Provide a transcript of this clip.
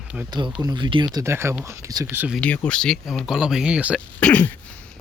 হয়তো কোনো ভিডিওতে দেখাবো, কিছু কিছু ভিডিও করছি, আমার গলা ভেঙে গেছে।